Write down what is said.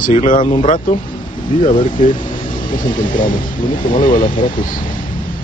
Seguirle dando un rato y a ver qué nos encontramos. Lo único malo de Guadalajara, pues.